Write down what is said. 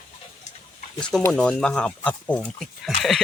Gusto mo nun, mahaba. Ah, putik.